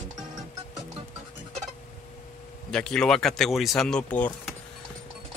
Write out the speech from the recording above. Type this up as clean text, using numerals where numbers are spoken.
Y aquí lo va categorizando por